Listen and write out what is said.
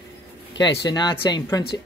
Okay, so now it's saying print.